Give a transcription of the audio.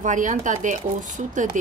Varianta de 100 de